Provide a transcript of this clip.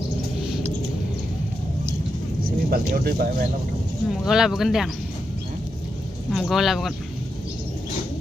जोंनि बाल्थिङाव दै बाहाय बाहाय लाबोदों। मुगाव लाबोगोन दे आं, मुगाव लाबोगोन।